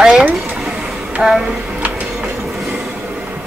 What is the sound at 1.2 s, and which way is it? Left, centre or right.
Speech, centre.